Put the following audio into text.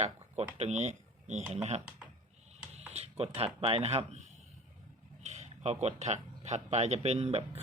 กดตรงนี้นี่เห็นไหมครับ กดถัดไปนะครับ พอกดถัดไปจะเป็นแบบ